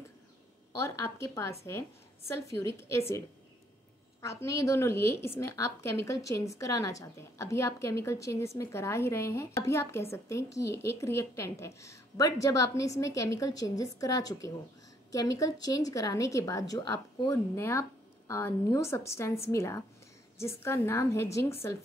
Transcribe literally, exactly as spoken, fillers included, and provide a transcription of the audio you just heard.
और आपके पास है सल्फ्यूरिक एसिड। आपने ये दोनों लिए, इसमें आप केमिकल चेंज कराना चाहते हैं। अभी आप केमिकल चेंज इसमें करा ही रहे हैं, अभी आप कह सकते हैं कि ये एक रिएक्टेंट है। बट जब आपने इसमें केमिकल चेंजेस करा चुके हो, केमिकल चेंज कराने के बाद जो आपको नया न्यू सब्सटेंस मिला जिसका नाम है जिंक सल्फेट।